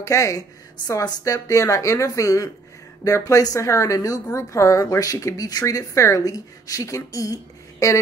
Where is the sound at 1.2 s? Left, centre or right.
Left.